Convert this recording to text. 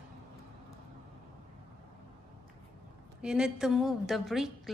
You need to move the brick.